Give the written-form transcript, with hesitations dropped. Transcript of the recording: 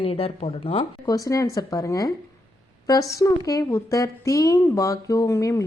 நிடர் போடணும். Question answer பாருங்கள். प्रश्नों के उत्तर तीन वाक्यों में।